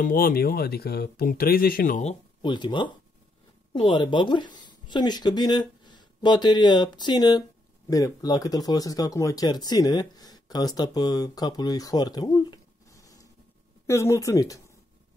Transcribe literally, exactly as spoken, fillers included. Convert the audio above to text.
O am eu, adică punct treizeci și nouă, ultima, nu are buguri, se mișcă bine, bateria ține, bine, la cât îl folosesc acum chiar ține, că am stat pe capul lui foarte mult, eu sunt mulțumit.